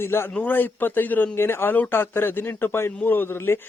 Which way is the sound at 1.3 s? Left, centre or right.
Left.